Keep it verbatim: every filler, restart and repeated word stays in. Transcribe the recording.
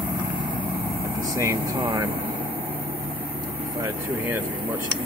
At the same time. If I had two hands, it'd be much easier.